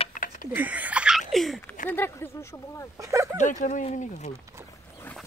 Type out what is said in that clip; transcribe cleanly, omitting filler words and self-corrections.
Dă-mi dracu de vreun șobolan. Dă că nu e nimic acolo.